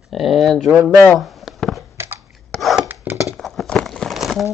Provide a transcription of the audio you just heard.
And Jordan Bell.